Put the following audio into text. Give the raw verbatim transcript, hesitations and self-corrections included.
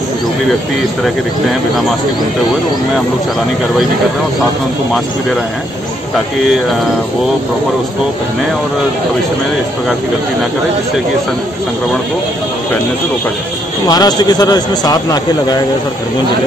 जो भी व्यक्ति इस तरह के दिखते हैं बिना मास्क के घूमते हुए, तो उनमें हम लोग चालानी कार्रवाई भी कर रहे हैं और साथ में उनको मास्क भी दे रहे हैं ताकि वो प्रॉपर उसको पहने और भविष्य में इस प्रकार की गलती ना करें, जिससे कि संक्रमण को फैलने से रोका जाए। महाराष्ट्र के सर इसमें सात नाके लगाए गए सर खरगोन जिले।